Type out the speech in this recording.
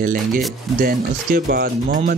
लेंगे। Then उसके बाद मोहम्मद।